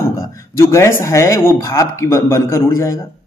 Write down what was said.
होगा, जो गैस है वो भाप की बनकर उड़ जाएगा।